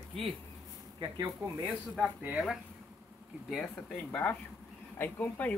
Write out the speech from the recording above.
Aqui, que aqui é o começo da tela, que desce até embaixo. Aí acompanha.